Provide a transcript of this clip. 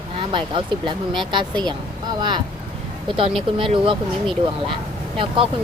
5ใบ90 ล้านคุณแม่กล้าเสี่ยง เพราะว่า คือตอนนี้คุณแม่รู้ว่าคุณไม่มีดวงแล้ว แล้วก็คุณ